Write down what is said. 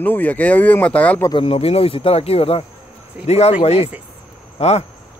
Nubia, que ella vive en Matagalpa, pero nos vino a visitar aquí, ¿verdad? Sí, diga algo ahí. Meses. ¿Ah?